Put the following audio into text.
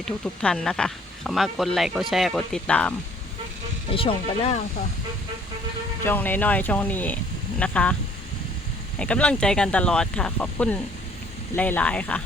ทุกๆท่านนะคะ เข้ามากดไลค์กดแชร์กดติดตาม ในช่องป้านางค่ะ ช่องน้อยๆช่องนี้นะคะ ให้กำลังใจกันตลอดค่ะ ขอบคุณหลายๆค่ะ